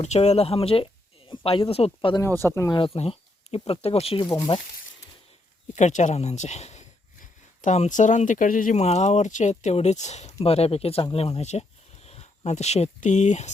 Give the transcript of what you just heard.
पुढच्या वेळेला हा म्हणजे पाहिजे तसं उत्पादन या ऊसातनं मिळत नाही. ही प्रत्येक वर्षीची बोंब आहे इकडच्या रानांचे. तर आमचं रान तिकडचे जी माळावरचे आहेत तेवढीच बऱ्यापैकी चांगले म्हणायचे. आता शेती.